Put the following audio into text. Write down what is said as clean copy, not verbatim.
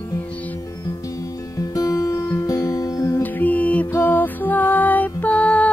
And people fly by.